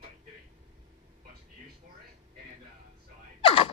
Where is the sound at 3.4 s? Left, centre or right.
Left.